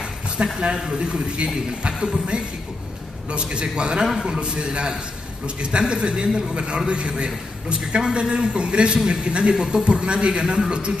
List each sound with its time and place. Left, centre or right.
0.6 s a man's voice: right
4.1 s a man's voice: centre
4.4 s a man's voice: right